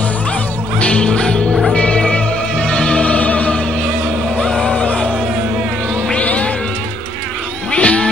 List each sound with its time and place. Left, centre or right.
0.7 s music: left
4.8 s a sound: left
6.1 s cat: left
7.7 s vehicle: left